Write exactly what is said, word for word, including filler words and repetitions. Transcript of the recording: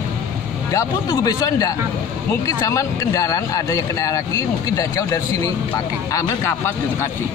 Gak pun tunggu besok enggak. Mungkin zaman kendaraan ada yang kena lagi, mungkin tidak jauh dari sini pakai. Ambil kapas dikasih.